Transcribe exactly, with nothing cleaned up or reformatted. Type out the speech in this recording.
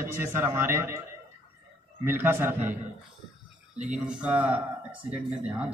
अच्छे सर हमारे मिल्खा सर थे, लेकिन उनका एक्सीडेंट में देहांत।